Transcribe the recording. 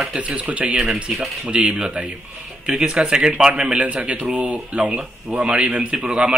किस किस को चाहिए एमएमसी का, मुझे ये भी बताइए, क्योंकि इसका सेकंड पार्ट मैं मिलन सर के थ्रू लाऊंगा। वो हमारी एमएमसी प्रोग्रामर।